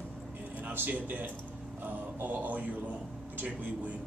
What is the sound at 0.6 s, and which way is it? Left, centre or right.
A man's voice, right.